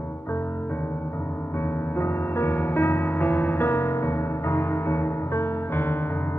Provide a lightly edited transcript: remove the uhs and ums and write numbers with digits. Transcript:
(no speech)